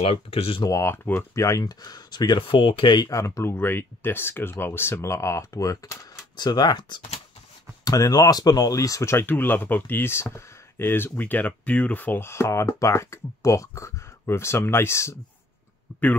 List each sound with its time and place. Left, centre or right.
0.7 s speech: left
3.0 s speech: left
6.3 s speech: left
7.8 s speech: left
12.3 s speech: left